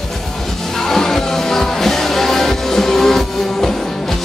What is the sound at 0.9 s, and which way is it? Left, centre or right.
Music, centre.